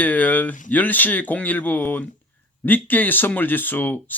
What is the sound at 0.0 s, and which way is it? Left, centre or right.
Speech, left.